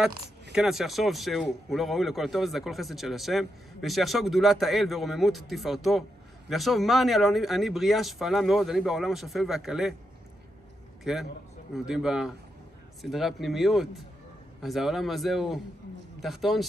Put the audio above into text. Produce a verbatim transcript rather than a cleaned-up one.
כן, אז שיחשוב שהוא לא ראוי לכל הטוב הזה, זה הכל חסד של השם, ושיחשוב גדולת האל ורוממות תפארתו, ויחשוב מה אני, הלא אני, אני בריאה שפלה מאוד, אני בעולם השפל והקלה. כן, לומדים בסדרי הפנימיות, אז העולם הזה הוא תחתון.